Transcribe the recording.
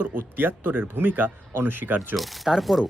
ও ৭৩-এর ভূমিকা অনস্বীকার্য। তারপরও